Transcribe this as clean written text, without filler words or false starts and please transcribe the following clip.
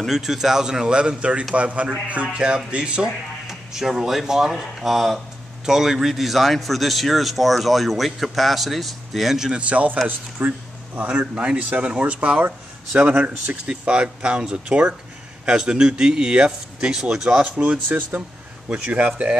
New 2011 3500 crew cab diesel, Chevrolet model, totally redesigned for this year as far as all your weight capacities. The engine itself has 397 horsepower, 765 pounds of torque, has the new DEF diesel exhaust fluid system, which you have to